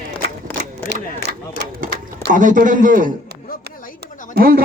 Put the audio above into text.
அதைத் தொடர்ந்து மூன்றாவது.